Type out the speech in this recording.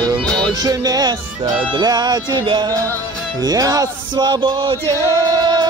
Больше места для тебя. Я свободен.